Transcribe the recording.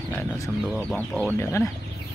ហើយនៅសំណួរបងប្អូនអញ្ចឹងណា។